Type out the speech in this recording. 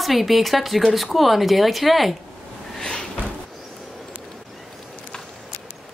Be expected to go to school on a day like today?